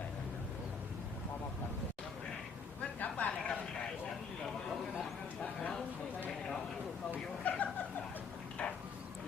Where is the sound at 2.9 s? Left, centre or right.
Left.